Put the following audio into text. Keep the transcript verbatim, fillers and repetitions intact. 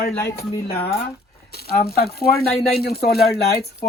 Lights nila. Um, tag four ninety-nine yung solar lights.